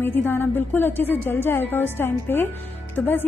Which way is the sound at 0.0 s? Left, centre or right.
Left.